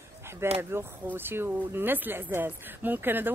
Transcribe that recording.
حبابي وخوتي والناس العزاز. ممكن هذا.